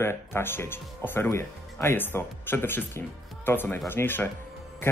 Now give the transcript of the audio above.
Ta sieć oferuje. A jest to przede wszystkim to, co najważniejsze,